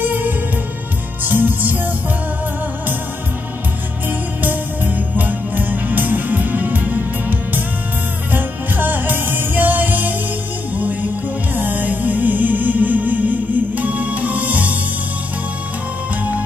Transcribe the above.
一车梦，你等的月台，等待伊也已经袂过来。